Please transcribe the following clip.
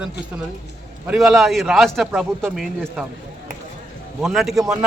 అనిపిస్తున్నది. మరి ఇవాళ ఈ రాష్ట్ర ప్రభుత్వం ఏం చేస్తా ఉంది? మొన్నటికి మొన్న.